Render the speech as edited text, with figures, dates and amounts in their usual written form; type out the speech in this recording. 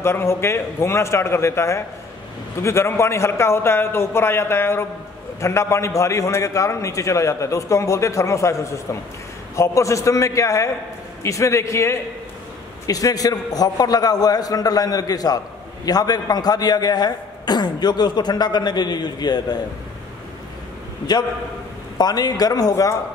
गर्म होके घूमना स्टार्ट कर देता है, क्योंकि गर्म पानी हल्का होता है तो ऊपर आ जाता है और ठंडा पानी भारी होने के कारण नीचे चला जाता है, तो उसको हम बोलते हैं thermosiphon system. Hopper system में क्या है, इसमें देखिए, इसमें सिर्फ हॉपर लगा हुआ है सिलेंडर लाइनर के साथ। यहाँ पे एक पंखा दिया गया है जो कि उसको ठंडा करने के लिए यूज किया जाता है। जब पानी गर्म होगा।